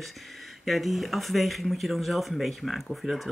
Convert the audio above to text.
Dus ja, die afweging moet je dan zelf een beetje maken of je dat wil.